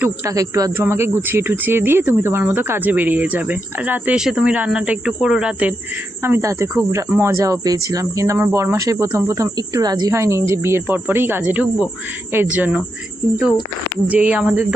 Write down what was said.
টুকটাক একটু আধটু আমাকে গুছিয়ে টুছিয়ে দিয়ে তুমি তোমার মতো কাজে বেরিয়ে যাবে, আর রাতে এসে তুমি রান্নাটা একটু করো রাতের। আমি তাতে খুব মজাও পেয়েছিলাম। কিন্তু আমার বরমশাই প্রথম প্রথম একটু রাজি হয়নি যে বিয়ের পরপরই কাজে ঢুকবো এর জন্য। কিন্তু যেই আমাদের।